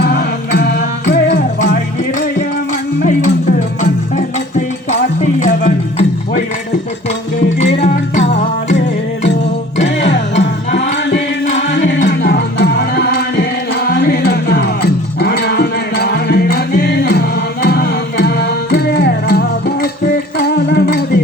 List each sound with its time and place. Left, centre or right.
0.0 s music: left
5.4 s music: left
7.7 s music: left
10.0 s music: left
10.9 s music: left
11.4 s music: left
12.0 s music: left